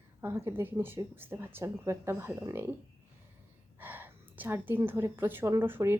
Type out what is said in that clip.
আমাকে দেখে নিশ্চয়ই বুঝতে পারছেন আমি খুব একটা ভালো নেই। 4 দিন ধরে প্রচণ্ড শরীর।